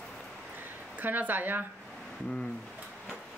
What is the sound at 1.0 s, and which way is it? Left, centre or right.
Speech, right.